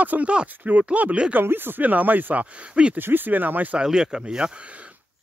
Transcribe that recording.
Un tāds. Ļoti labi, liekam visus vienā maisā. Viņi taču visi vienā maisā ir liekami, ja?